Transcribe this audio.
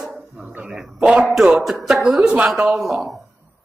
Padha, cecek kuwi wis mangkelno.